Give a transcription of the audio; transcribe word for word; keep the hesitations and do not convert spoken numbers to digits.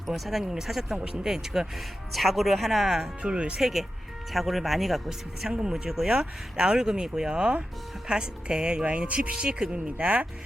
사장님이 사셨던 곳인데 지금 자구를 하나, 둘, 세 개 자구를 많이 갖고 있습니다. 창금무주고요. 라울금이고요. 파스텔, 이 아이는 집시금입니다.